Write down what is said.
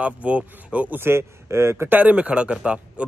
वो उसे कटहरे में खड़ा करता। और।